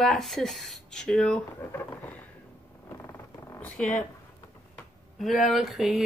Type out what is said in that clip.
Molasses chew. Skip. Vanilla cream.